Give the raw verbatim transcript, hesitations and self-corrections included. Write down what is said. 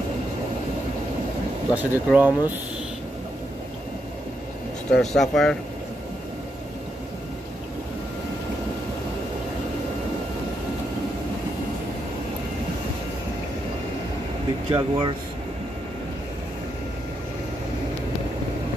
Placidochromis, Star Sapphire. Big Jaguars.